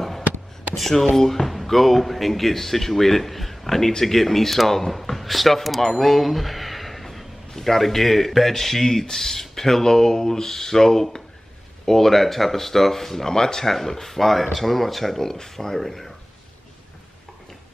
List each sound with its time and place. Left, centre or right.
0.7 s speech: centre
15.1 s speech: centre